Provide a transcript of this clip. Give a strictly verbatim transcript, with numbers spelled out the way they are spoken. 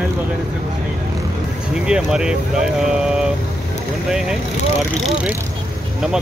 वगैरह से कुछ नहीं। झींगे हमारे फ्राई भुन रहे हैं बारबेक्यू पे। नमक।